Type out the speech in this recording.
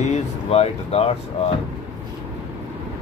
These white dots are.